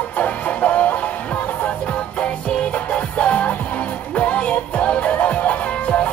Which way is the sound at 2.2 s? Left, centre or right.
Left.